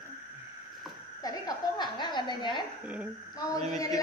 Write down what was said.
Tadi kapok nggak katanya kan? Mau nyari.